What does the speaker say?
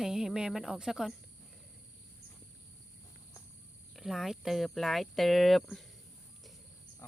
ให้แม่มันออกซะก่อน หลายเติบ หลายเติบ